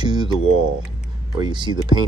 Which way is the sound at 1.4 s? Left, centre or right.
Centre.